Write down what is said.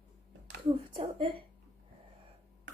Du fortæl.